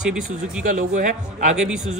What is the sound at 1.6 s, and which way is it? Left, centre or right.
Speech, centre.